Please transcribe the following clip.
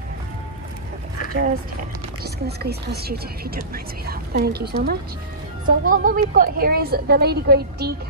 Perfect, so just here. Just going to squeeze past you too, if you don't mind, sweetheart. Thank you so much. So what we've got here is the Lady Grey.